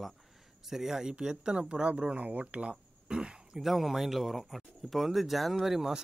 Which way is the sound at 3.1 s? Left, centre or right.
Right.